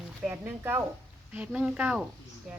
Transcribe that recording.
819 819 แป